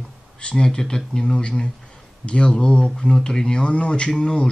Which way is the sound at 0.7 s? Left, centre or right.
Centre.